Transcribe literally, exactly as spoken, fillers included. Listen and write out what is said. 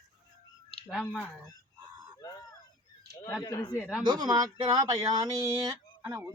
రామ్మా. రా తులసి, రామ్మా. ధూపమాగ్రాపయామి.